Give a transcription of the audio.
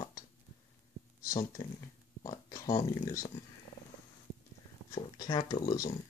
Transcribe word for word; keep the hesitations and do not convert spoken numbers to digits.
Something like communism. For capitalism.